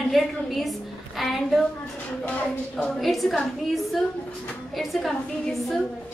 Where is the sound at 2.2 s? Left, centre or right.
Left.